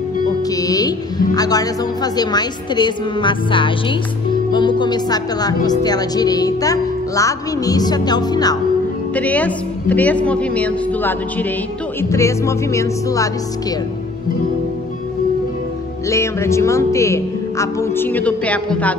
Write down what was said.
Ok? Agora nós vamos fazer mais três massagens. Vamos começar pela costela direita, lá do início até o final. Três movimentos do lado direito e três movimentos do lado esquerdo. Lembra de manter a pontinha do pé apontado.